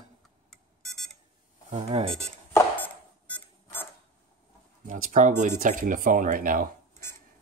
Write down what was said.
All right. Now it's probably detecting the phone right now.